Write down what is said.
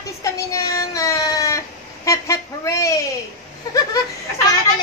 Practice kami ng hep hep hooray! Kasama.